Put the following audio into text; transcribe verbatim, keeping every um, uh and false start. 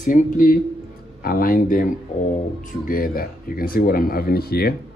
Simply align them all together. You can see what I'm having here.